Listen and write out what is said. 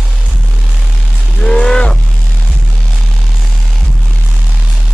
Yeah.